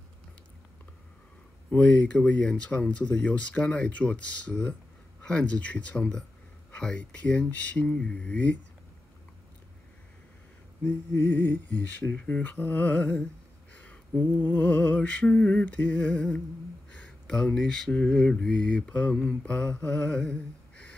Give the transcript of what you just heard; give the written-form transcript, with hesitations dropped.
为各位演唱这首由 Skyline 作词、汉字曲唱的《海天心语》。你是海，我是天，当你思虑澎湃。